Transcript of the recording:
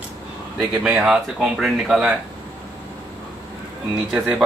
देखिए मैं यहाँ से कंपोनेंट निकाला है, नीचे से।